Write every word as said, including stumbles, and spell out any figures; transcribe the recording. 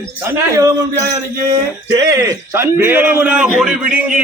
சண்டி எவ்வளவு முடியாது எனக்கு? ஏய், சண்டி வேறில்லா கொடி பிடுங்கி.